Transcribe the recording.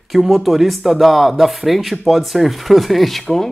Que o motorista da frente pode ser imprudente com